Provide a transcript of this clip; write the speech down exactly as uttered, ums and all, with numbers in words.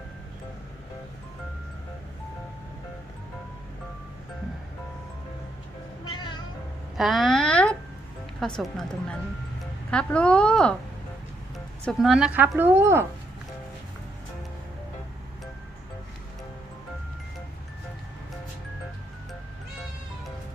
ครับ พ่อสุกนอนตรงนั้น ครับลูก สุกนอนนะครับลูก